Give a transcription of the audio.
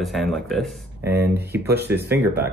His hand like this, and he pushed his finger back.